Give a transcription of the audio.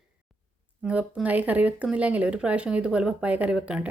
നിങ്ങൾ പപ്പങ്കായ കറി വെക്കുന്നില്ലെങ്കിൽ ഒരു പ്രാവശ്യം ഇതുപോലെ പപ്പായ കറി വെക്കണം.